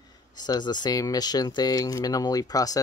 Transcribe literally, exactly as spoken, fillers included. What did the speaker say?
Says the same mission thing, minimally processed.